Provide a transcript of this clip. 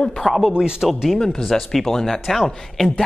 Were probably still demon-possessed people in that town, and